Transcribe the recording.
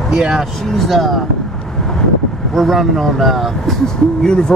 Yeah, she's, we're running on universal.